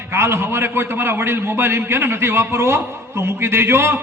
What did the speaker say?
કાલ સવારે કોઈ તમારા વડીલ મોબાઈલ એમ કે ને નથી વાપરવો તો મૂકી દેજો.